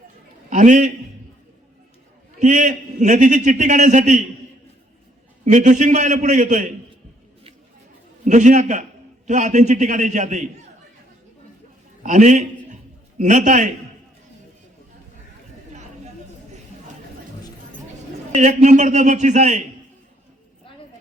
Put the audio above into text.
आणि ती नदीची चिठ्ठी काढण्यासाठी मी दुशिंगबाईला पुढे घेतोय. दुशिंग अक्का, तू हाताने चिठ्ठी काढायची आता ही. आणि नथ आहे. एक नंबरचं बक्षीस आहे.